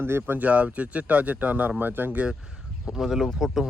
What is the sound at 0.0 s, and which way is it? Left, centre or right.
Speech, right.